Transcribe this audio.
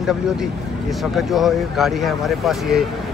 BMW थी। इस वक्त जो गाड़ी है हमारे पास ये।